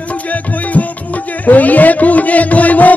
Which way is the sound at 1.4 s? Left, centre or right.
Left.